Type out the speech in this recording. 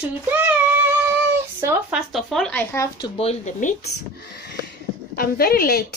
Today. So first of all, I have to boil the meat. I'm very late.